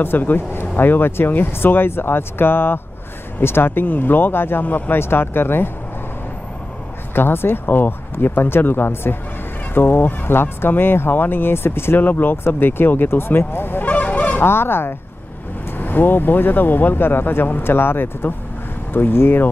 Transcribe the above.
सभी कोई I hope अच्छे होंगे। सो गाइज आज का स्टार्टिंग ब्लॉग आज हम अपना स्टार्ट कर रहे हैं कहाँ से? ओ ये पंचर दुकान से। तो लाक्स का में हवा नहीं है, इससे पिछले वाला ब्लॉग सब देखे होंगे तो उसमें आ रहा है, वो बहुत ज़्यादा वोबल कर रहा था जब हम चला रहे थे। तो ये।